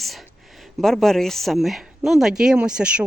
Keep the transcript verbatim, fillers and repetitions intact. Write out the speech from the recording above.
Барбарисами. Ну, надіємося, що